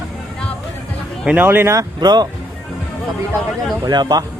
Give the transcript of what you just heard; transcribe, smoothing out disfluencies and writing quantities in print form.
May nahuli na, bro? Sabitan ka niya, no? Wala pa.